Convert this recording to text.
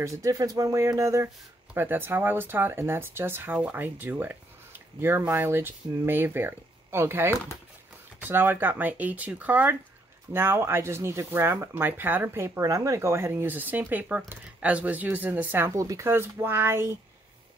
There's a difference one way or another, but that's how I was taught, and that's just how I do it. Your mileage may vary. Okay, so now I've got my A2 card. Now I just need to grab my pattern paper, and I'm going to go ahead and use the same paper as was used in the sample because why?